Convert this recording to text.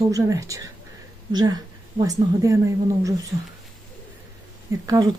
Вже вечір. Вже 8 година, і воно вже все. Як кажуть,